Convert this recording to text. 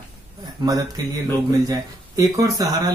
मदद के लिए लोग मिल जाएं। एक और सहारा।